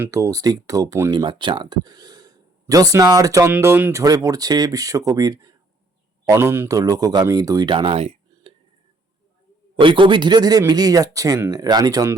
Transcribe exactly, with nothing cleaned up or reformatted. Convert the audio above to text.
স্নিগ্ধ পূর্ণিমার চাঁদ। জ্যোৎস্নার চন্দন ঝরে পড়ছে বিশ্বকবির অনন্ত লোকগামী দুই ডানায়। ওই কবি ধীরে ধীরে মিলিয়ে যাচ্ছেন রানীচন্দ্র।